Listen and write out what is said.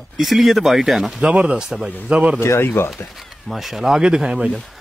इसलिए तो वाइट है ना। जबरदस्त है भाईजान, जबरदस्त। क्या ही बात है। माशाल्लाह। आगे दिखाएं भाईजान।